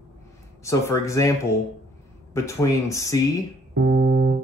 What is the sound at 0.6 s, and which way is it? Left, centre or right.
Speech, centre.